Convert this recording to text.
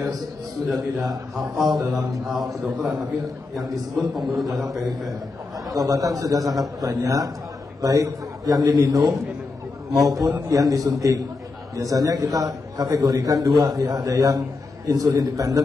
Sudah tidak hafal dalam hal kedokteran, tapi yang disebut pembuluh darah perifer. Obatan sudah sangat banyak, baik yang diminum maupun yang disuntik. Biasanya kita kategorikan dua ya, ada yang insulin dependent.